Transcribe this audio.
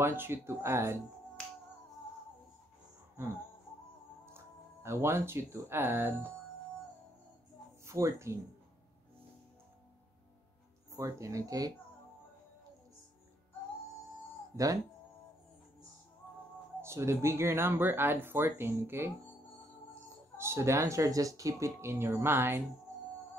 Want you to add, I want you to add 14. 14, okay? Done? So the bigger number, add 14, okay? So the answer, just keep it in your mind.